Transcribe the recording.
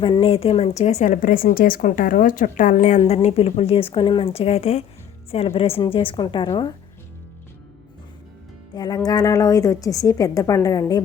ఇవన్నీ అయితే మంచిగా సెలబ్రేషన్ చేసుకుంటారు. చుట్టాలని అందరినీ పిలుపులు చేసుకొని మంచిగా అయితే సెలబ్రేషన్ చేసుకుంటారు. తెలంగాణలో ఇది వచ్చేసి పెద్ద పండుగ అండి.